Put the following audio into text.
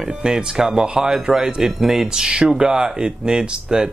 It needs carbohydrates, it needs sugar, it needs that.